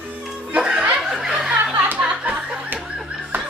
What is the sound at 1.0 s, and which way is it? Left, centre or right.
Chuckle, centre.